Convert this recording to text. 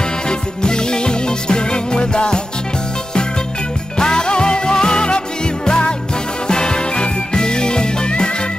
if it means being without you. I don't wanna be right if it means.